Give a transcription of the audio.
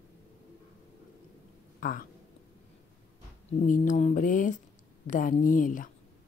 A. Mi nombre es Daniela.